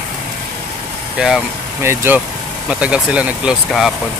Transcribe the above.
Kaya medyo matagal sila nag-close kahapon.